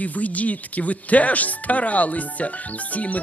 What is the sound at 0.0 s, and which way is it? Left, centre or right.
Speech, left.